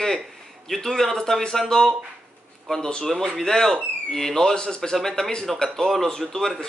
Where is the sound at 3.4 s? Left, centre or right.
Centre.